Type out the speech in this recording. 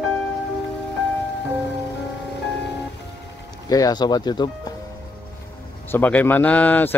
Oke ya Sobat YouTube, sebagaimana saya